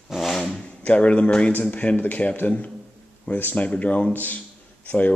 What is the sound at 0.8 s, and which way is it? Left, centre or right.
Speech, left.